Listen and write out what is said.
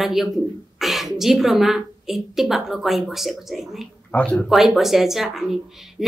यो जिब्रोमा यति बाक्लो कै बसेको छ होइन, कै बसेको छ। अनि।